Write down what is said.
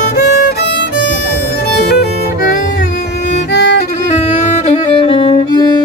(no speech)